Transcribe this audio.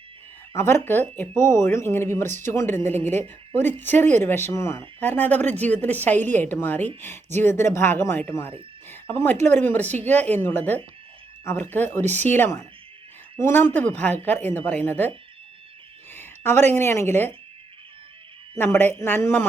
അവർക്ക് എപ്പോഴും ഇങ്ങനെ വിമർശിച്ചു കൊണ്ടിരുന്നില്ലെങ്കിൽ ഒരു ചെറിയൊരു വിഷമമാണ്. കാരണം അത് അവരുടെ ജീവിതത്തിന്റെ ശൈലിയായിട്ട് മാറി, ജീവിതത്തിന്റെ ഭാഗമായിട്ട് മാറി. അപ്പം മറ്റുള്ളവരെ വിമർശിക്കുക എന്നുള്ളത് അവർക്ക് ഒരു ശീലമാണ്. മൂന്നാമത്തെ വിഭാഗക്കാർ എന്ന് പറയുന്നത് അവർ എങ്ങനെയാണെങ്കിൽ നമ്മുടെ നന്മ.